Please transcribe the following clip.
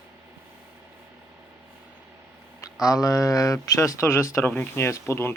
Ale przez to, że sterownik nie jest podłączony.